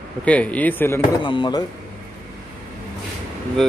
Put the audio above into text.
okay, ഈ cylinder നമ്മൾ ഇത്